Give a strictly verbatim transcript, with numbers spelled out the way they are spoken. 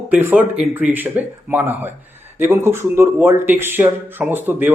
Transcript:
Preferred entry হিসেবে মানা হয়। দেখুন, খুব সুন্দর ওয়াল টেক্সচার সমস্ত দেওয়া।